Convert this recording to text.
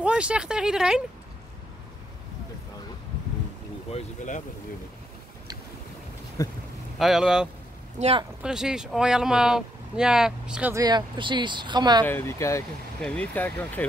Hoi zegt tegen iedereen? Hoe hoi ze willen hebben natuurlijk. Hi allemaal. Ja, precies. Hoi allemaal. Ja, scheelt weer. Precies. Ga maar. Degenen die kijken, degenen die niet kijken, kan ik geen.